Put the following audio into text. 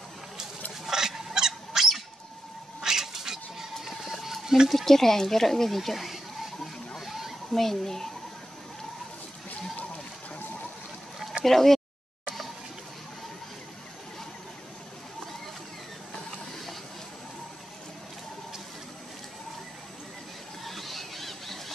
មិនទៅចិត្តហើយរកវាទៅចុះមែនទេរកវា។